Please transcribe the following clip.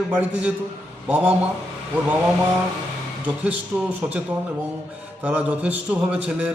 বাড়িতে যেত। বাবা মা, ওর বাবা মা যথেষ্ট সচেতন এবং তারা যথেষ্টভাবে ছেলের।